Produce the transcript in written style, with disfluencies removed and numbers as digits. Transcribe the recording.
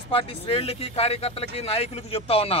Party శ్రేణులకి, కార్యకర్తలకి, నాయకులకి చెప్తా ఉన్నా.